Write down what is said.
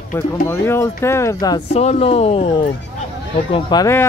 Pues como dijo usted, ¿verdad? Solo o con pareja.